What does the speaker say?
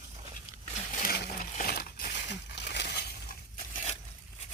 โอเค